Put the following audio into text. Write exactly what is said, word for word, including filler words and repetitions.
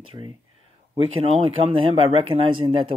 Three. We can only come to Him by recognizing that the